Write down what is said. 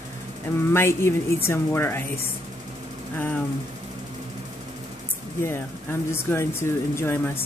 I might even eat some water ice. Yeah, I'm just going to enjoy myself.